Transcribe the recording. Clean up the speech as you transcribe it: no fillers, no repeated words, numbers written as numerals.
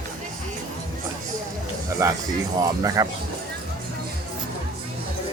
ตลาดสีหอมนะครับ